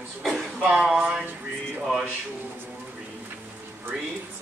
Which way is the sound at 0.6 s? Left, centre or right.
Centre.